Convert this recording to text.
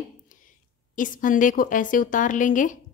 इस फंदे को ऐसे उतार लेंगे।